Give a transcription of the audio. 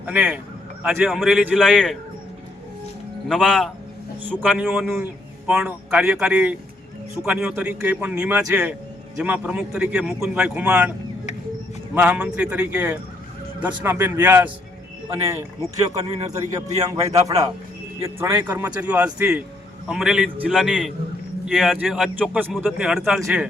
અને આજે અમરેલી જિલ્લાએ નવા સુકાનીઓનું પણ કાર્યકારી સુકાનીઓ તરીકે પણ નિમા છે, જેમાં પ્રમુખ તરીકે મુકુંદભાઈ ખુમાણ, મહામંત્રી તરીકે દર્શનાબેન વ્યાસ અને મુખ્ય કન્વીનર તરીકે પ્રિયાંકભાઈ દાફડા, એ ત્રણેય કર્મચારીઓ આજથી અમરેલી જિલ્લાની એ આજે અચોક્કસ મુદતની હડતાલ છે.